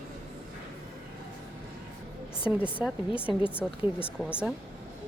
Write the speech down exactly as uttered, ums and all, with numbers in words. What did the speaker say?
сімдесят вісім відсотків віскози.